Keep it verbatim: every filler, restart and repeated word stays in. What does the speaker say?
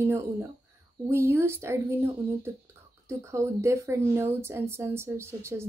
Uno. We used Arduino Uno to, to code different nodes and sensors such as